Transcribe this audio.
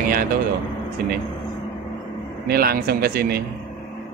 Itu tuh sini. Ini langsung ke sini.